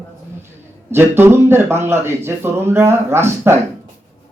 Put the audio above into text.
যে তরুণদের বাংলাদেশ, যে তরুণরা রাস্তায়।